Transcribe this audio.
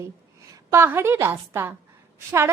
পাহাড়ি রাস্তা, সারা।